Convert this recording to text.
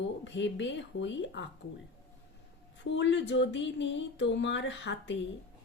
ভেবে হই আকুল। ফুল যদি নিই তোমার হাতে।